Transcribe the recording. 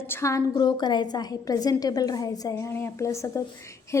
छान ग्रो करायचं आहे, प्रेझेंटेबल राहायचं आहे आणि आपलं सतत.